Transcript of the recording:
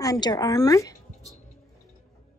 Under Armour.